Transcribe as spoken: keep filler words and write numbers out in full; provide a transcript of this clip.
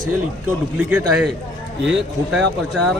Sale इतकं duplicate आहे. हे खोटा प्रचार.